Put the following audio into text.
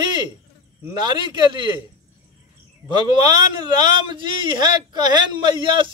ही नारी के लिए भगवान राम जी यह कहेन मैया।